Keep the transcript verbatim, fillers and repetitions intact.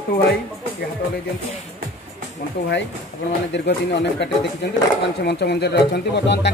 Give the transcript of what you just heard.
ମଣ୍ଟୁ ଭାଇ, ଟିକେ ହାତ ହଲେଇ ଦିଅନ୍ତୁ। ମଣ୍ଟୁ ଭାଇ, ଆପଣମାନେ ଦୀର୍ଘ ଦିନ ଅନେକ ପାର୍ଟିରେ ଦେଖିଛନ୍ତି, ବର୍ତ୍ତମାନ ସେ ମଞ୍ଚ ମଞ୍ଚରେ ଅଛନ୍ତି। ବର୍ତ୍ତମାନ।